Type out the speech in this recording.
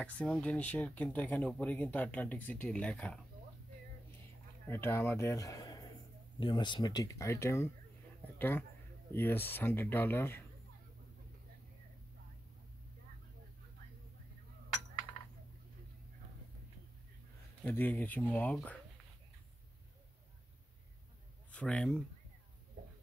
Maximum জিনিসের কিন্তু এখানে উপরে কিন্তু আটলান্টিক সিটি লেখা। এটা আমাদের নিউমিসমেটিক আইটেম একটা US $100। এদিকে কিছু মগ, ফ্রেম।